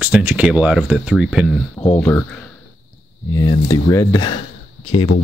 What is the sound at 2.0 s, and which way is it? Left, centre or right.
Speech, centre.